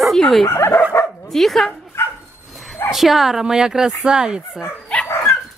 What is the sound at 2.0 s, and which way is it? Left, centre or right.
Dog, left.